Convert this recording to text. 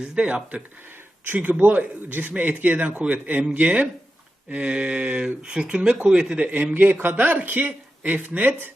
De yaptık. Çünkü bu cisme etki eden kuvvet mg, sürtünme kuvveti de mg kadar ki F net.